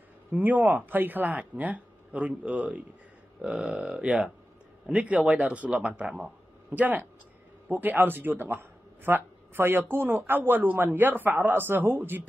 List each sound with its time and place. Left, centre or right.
0.3 s a man's voice: right